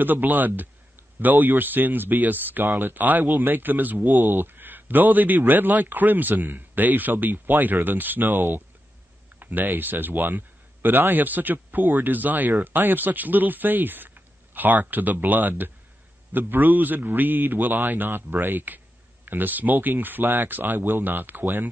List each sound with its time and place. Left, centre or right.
0.0 s speech: right